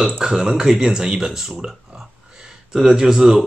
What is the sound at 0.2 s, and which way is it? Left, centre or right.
Speech, centre.